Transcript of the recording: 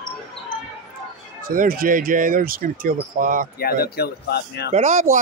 So there's JJ. They're just going to kill the clock. Yeah, they'll kill the clock now. But I've watched.